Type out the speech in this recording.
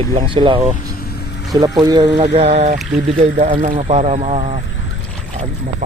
Lang sila oh. Sila po yung nagbibigay daan ng para.